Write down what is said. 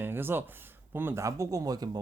그래서 보면 나보고 뭐 이렇게 뭐.